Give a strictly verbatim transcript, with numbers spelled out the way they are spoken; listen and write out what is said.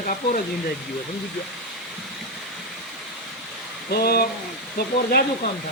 આ પોર જ વિંધાઈ ગયું, સમજી ગયા? તો તો પોર જાજુ કામ થાય.